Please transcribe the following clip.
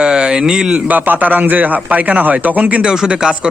নীল বা পাতা রং যে পায়খানা হয়, তখন কিন্তু ওষুধে কাজ।